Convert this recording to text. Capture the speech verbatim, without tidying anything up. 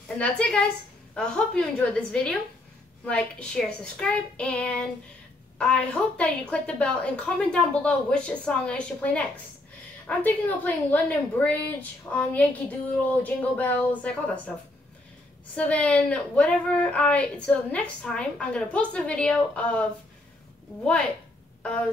And that's it, guys. I hope you enjoyed this video. Like, share, subscribe, and I hope that you click the bell and comment down below which song I should play next. I'm thinking of playing London Bridge, um, Yankee Doodle, Jingle Bells, like all that stuff. So then, whatever I, so next time, I'm gonna post a video of what uh,